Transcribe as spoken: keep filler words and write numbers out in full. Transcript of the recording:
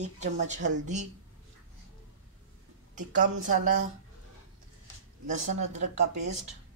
एक चम्मच हल्दी, टिक्का मसाला, लहसुन अदरक का पेस्ट।